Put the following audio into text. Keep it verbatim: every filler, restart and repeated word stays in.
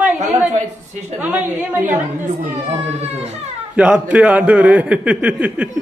Colour choice sister. யாத்தே ஆண்டவரே.